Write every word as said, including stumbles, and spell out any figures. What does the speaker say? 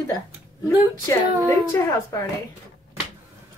The Lucha. Lucha House Party.